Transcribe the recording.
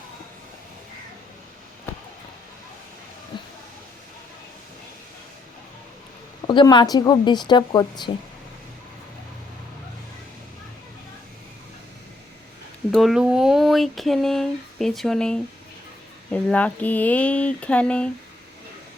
ওকে মাছি খুব ডিস্টার্ব করছে। ডলু ওইখানে পেছনে, লাকি এইখানে।